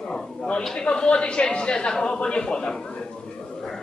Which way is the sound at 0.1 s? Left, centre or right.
Left.